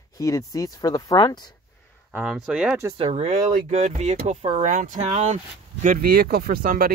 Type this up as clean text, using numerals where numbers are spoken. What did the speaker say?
Heated seats for the front. So yeah, just a really good vehicle for around town. Good vehicle for somebody.